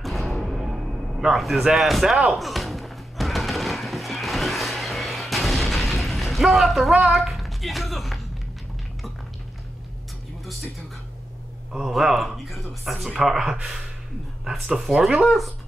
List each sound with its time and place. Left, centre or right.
0.0 s music: centre
11.7 s speech: centre